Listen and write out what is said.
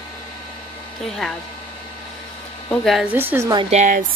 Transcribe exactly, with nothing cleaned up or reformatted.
They have. Well, guys, this is my dad's.